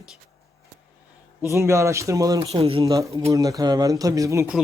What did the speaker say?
Uzun bir araştırmalarım sonucunda bu ürüne karar verdim. Tabii biz bunun kurulumunu